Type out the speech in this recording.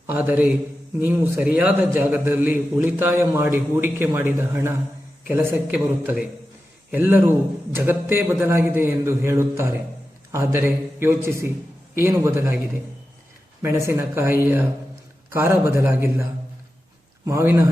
ಆದರೆ ನೀವು ಸರಿಯಾದ ಜಾಗದಲ್ಲಿ ಉಳಿತಾಯ ಮಾಡಿ ಹೂಡಿಕೆ ಮಾಡಿದ ಹಣ ಕೆಲಸಕ್ಕೆ ಬರುತ್ತದೆ. ಎಲ್ಲರೂ ಜಗತ್ತೇ ಬದಲಾಗಿದೆ ಎಂದು ಹೇಳುತ್ತಾರೆ. ಆದರೆ ಯೋಚಿಸಿ, ಏನು ಬದಲಾಗಿದೆ? ಮೆಣಸಿನಕಾಯಿಯ ಖಾರ ಬದಲಾಗಿಲ್ಲ. ಮಾವಿನ.